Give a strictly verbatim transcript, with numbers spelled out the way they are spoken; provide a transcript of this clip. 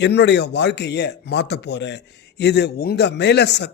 என்னுடைய வாழ்க்கையை மாற்ற போகிறேன். இது உங்கள் மேலே சத்.